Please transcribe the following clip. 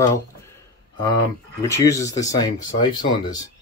Well, which uses the same slave cylinders.